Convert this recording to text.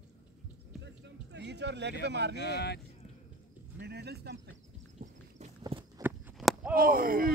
बीच और लेग पे मारनी है, मिडिल स्टंप पे।